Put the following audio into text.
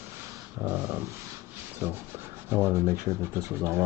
So I wanted to make sure that this was all